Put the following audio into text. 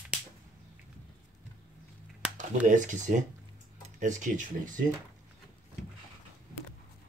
Bu da eskisi. Eski iç flexi.